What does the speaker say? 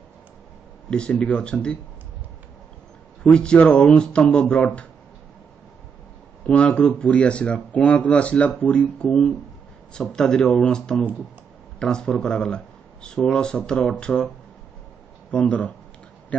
Recent ବି ଅଛନ୍ତି। Which year Arun Stambha brought? କୋଣାର୍କରୁ Puri ଆସିଲା। କୋଣାର୍କରୁ ଆସିଲା ପୁରୀ, କେଉଁ ଶତାବ୍ଦୀରେ ଅରୁଣ ସ୍ତମ୍ଭକୁ ଟ୍ରାନ୍ସଫର କରାଗଲା? 16, 17, 18, 15।